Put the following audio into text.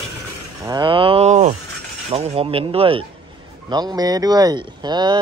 เอา น้องหัวเหม็นด้วย น้องเมย์ด้วย